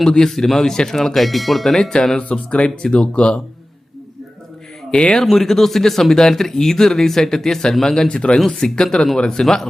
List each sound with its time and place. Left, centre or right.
0.1 s speech: centre
4.9 s speech: centre
5.2 s speech: centre
8.4 s speech: centre